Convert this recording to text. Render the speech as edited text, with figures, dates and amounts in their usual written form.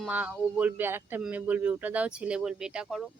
মা ও বলবে, আর একটা মেয়ে বলবে ওটা দাও, ছেলে বলবে এটা করো।